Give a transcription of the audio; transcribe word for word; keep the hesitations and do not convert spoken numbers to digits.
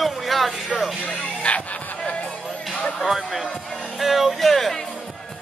Doing when he hired these girls. All right, man. Hell yeah.